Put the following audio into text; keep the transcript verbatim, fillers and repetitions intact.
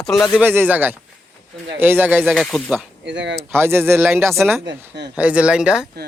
তোমরা দিবে যে জায়গায়, এই জায়গায় এই জায়গায় খুদবা। হয় যে যে লাইনটা আছে না, এই যে লাইনটা।